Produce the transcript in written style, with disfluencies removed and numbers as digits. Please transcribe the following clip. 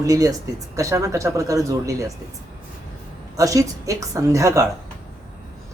जोडलेली असतेच, कशा ना कशा प्रकारे जोडलेली असतेच. अशीच एक संध्याकाळ.